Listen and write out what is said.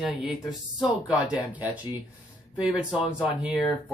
1998. They're so goddamn catchy. Favorite songs on here,